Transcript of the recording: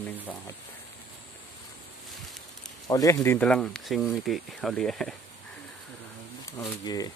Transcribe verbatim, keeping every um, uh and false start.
Kuning banget. Oleh ndi ndeleng sing iki oleh. Oke.